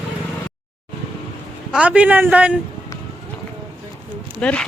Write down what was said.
अभिनंदन. धर.